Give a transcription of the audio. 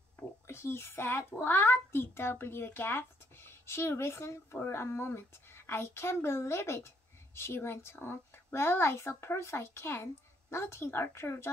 He said. "What?" DW gasped. She listened for a moment. "I can't believe it," she went on. "Well, I suppose I can. Nothing Arthur.